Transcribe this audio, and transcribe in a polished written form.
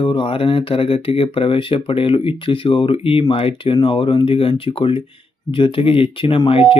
ಆರನೇ ತರಗತಿಗೆ ಪ್ರವೇಶ ಪಡೆಯಲು ಇಚ್ಛಿಸುವವರು ಈ ಮಾಹಿತಿಯನ್ನು ಅವರೊಂದಿಗೆ ಹಂಚಿಕೊಳ್ಳಿ. ಜೊತೆಗೆ ಹೆಚ್ಚಿನ ಮಾಹಿತಿ.